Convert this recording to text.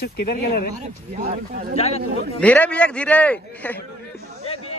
किधर गेला रे? धीरे भी एक धीरे।